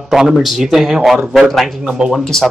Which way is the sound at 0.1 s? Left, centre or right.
Centre.